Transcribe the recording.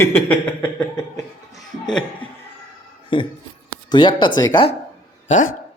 तू एकटाच आहे का? हा.